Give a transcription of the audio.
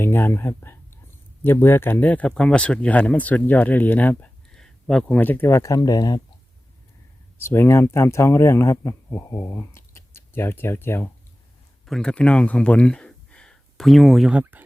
งามครับ อย่าเบื่อกันเด้อครับคำว่าสุดยอดมันสุดยอดอีหลีนะครับ ว่าคงจะแต่ว่าคำใดนะครับ สวยงามตามท้องเรื่องนะครับโอ้โห แจ๋วแจ๋วแจ๋ว พุ่นครับพี่น้องข้างบน ผู้ยูอยู่ครับ